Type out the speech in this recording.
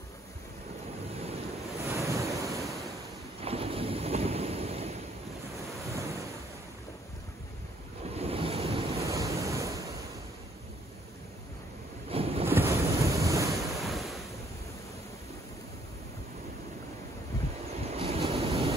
(no speech)